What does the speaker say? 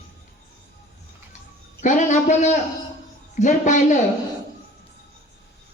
कारण आपण जर पाहिलं.